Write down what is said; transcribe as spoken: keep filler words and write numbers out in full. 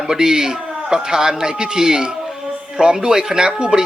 บดี ประธานในพิธี พร้อมด้วยคณะผู้บริ